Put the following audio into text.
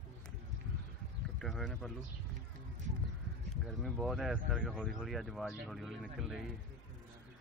ٹٹے ہوئے نیں پلو۔ گرمی بہت اے، اس کر کے ہولی ہولی اج آواز وی ہولی ہولی نکل رہی اے۔